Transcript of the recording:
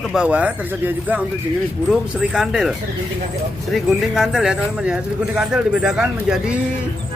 Ke bawah tersedia juga untuk jenis burung Sri Kantil. Sri Gunting Kantil ya teman-teman ya. Sri Gunting Kantil dibedakan menjadi